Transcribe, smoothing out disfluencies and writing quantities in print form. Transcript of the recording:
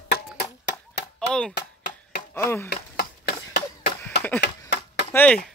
Oh. Oh. Hey.